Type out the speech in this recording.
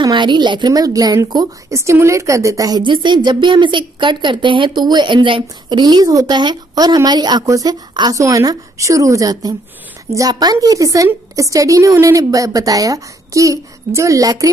हमारी lacrimal gland को stimulate कर देता है, जिससे जब भी हम इसे कट करते हैं तो वो एंजाइम रिलीज होता है और हमारी आंखों से आंसू आना शुरू हो जाते हैं। जापान की रिसेंट स्टडी ने उन्होंने बताया कि जो